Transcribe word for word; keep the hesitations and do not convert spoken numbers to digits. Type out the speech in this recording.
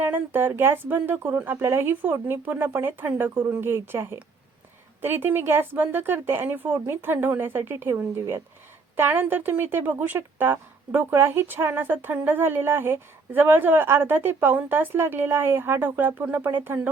त्यानंतर गॅस बंद करून आपल्याला ही फोडणी पूर्णपणे थंड करून घ्यायची आहे. तर इथे मी गॅस बंद करते आणि फोडणी थंड होण्यासाठी ठेवून देऊयात. त्यानंतर तुम्ही इथे बघू शकता, ढोकळाही छान असा थंड झालेला आहे. जवळजवळ अर्धा ते पाऊण तास लागलेला आहे हा ढोकळा पूर्णपणे थंड.